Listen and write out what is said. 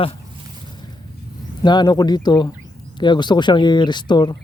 Na ano ko dito, kaya gusto ko siyang i-restore.